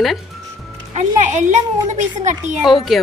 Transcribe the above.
അല്ല, എല്ലാ 3 പീസും കട്ട് ചെയ്യാൻ. ഓക്കെ.